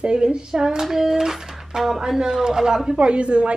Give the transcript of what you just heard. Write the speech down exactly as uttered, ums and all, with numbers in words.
Savings challenges. Um, I know a lot of people are using like